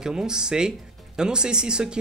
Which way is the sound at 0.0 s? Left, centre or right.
Right.